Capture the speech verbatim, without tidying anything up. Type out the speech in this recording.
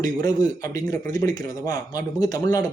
உறவு அப்படிங்கிற பிரதிபலிக்கிற விதமாக மாண்புமிகு தமிழ்நாடு.